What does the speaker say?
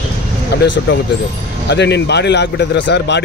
அப்படியே ಸುಟ್ಟೋಗುತ್ತದೆ. ಅದೇ ನಿನ್ನ ಬಾಡಿಲಿ ಹಾಕ್ಬಿಟ್ಟಿದ್ರೆ ಸರ್, ಬಾಡಿ.